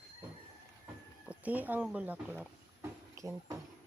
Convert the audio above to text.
Puti ang bulaklak. Kinto.